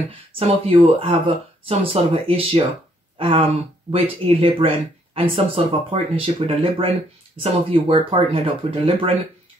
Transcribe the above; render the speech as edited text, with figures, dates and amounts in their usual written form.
Some of you have some sort of an issue with a Libran and some sort of a partnership with a Libran. Some of you were partnered up with a Libran.